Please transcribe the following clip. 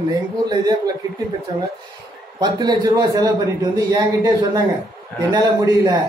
எங்கள் ஊரில் இதே போல் கிட்னி பிரச்சனை 10 லட்ச ரூபா செலவு பண்ணிட்டு வந்து என்கிட்டே சொன்னாங்க, என்னால் முடியல.